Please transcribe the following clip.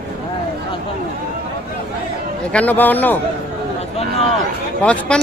51 52 55।